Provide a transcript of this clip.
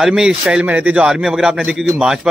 Army style में रहती है, जो आर्मी वगैरह आपने देखी कि मार्च।